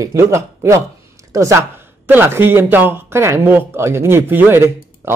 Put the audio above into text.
Lướt đâu, đúng không? Tức là sao? Tức là khi em cho khách hàng mua ở những cái nhịp phía dưới này đi.